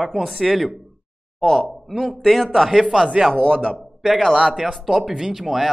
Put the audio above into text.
Aconselho, ó, não tenta refazer a roda. Pega lá, tem as top 20 moedas.